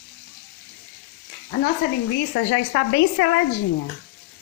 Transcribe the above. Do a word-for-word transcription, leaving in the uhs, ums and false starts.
A nossa linguiça já está bem seladinha.